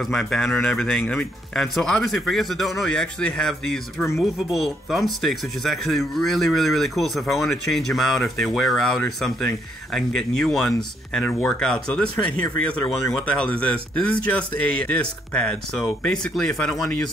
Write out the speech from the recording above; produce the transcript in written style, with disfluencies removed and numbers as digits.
My banner and everything. And so obviously, for you guys that don't know, you actually have these removable thumbsticks, which is actually really, really, really cool. So if I want to change them out, if they wear out or something, I can get new ones and it'll work out. So this right here, for you guys that are wondering what the hell is this, this is just a disc pad. So basically, if I don't want to use